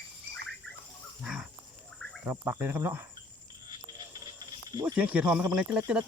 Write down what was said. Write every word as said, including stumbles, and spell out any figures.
รับปักเลยนะครับเนาะ โอ้เสียงเขียดหอมนะครับในจะเล็ดจะเล็ด